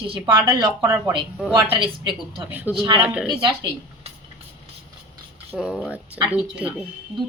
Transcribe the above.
শেষে powder lock করার পরে ওয়াটার স্প্রে করতে হবে সারা মুখে, জাস্ট এই। ও আচ্ছা, দূর থেকে।